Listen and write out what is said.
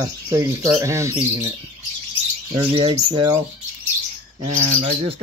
So you can start hand feeding it. There's the eggshell. And I just